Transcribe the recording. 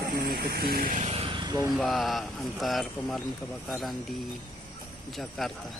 Mengikuti lomba antar pemadam kebakaran di Jakarta.